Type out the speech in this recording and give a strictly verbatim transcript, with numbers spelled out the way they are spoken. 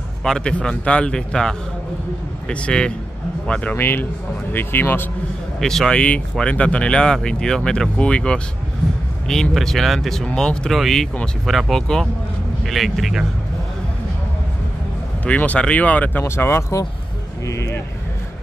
Parte frontal de esta P C cuatro mil, como les dijimos, eso ahí, cuarenta toneladas, veintidós metros cúbicos, impresionante, es un monstruo y, como si fuera poco, eléctrica. Estuvimos arriba, ahora estamos abajo y